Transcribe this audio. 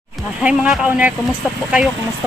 Hi mga ka-owner, kumusta po kayo? Kumusta